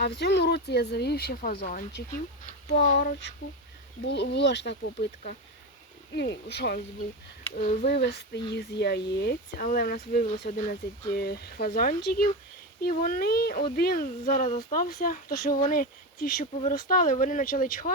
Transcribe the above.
А в цьому році я завів ще фазанчиків, парочку. Була ж так попытка, ну, шанс був вивести їх з яєць, але в нас вивелося 11 фазанчиків. І вони, один зараз остався, то що вони, ті, що повиростали, вони почали чхати.